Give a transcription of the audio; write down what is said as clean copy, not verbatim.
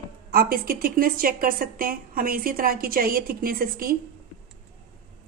आप इसकी thickness check कर सकते हैं, हमें इसी तरह की चाहिए थिकनेस इसकी।